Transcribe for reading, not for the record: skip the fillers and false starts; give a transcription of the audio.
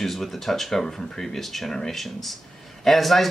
With the touch cover from previous generations. And it's nice.